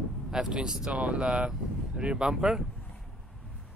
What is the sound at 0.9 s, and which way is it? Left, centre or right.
Speech, right.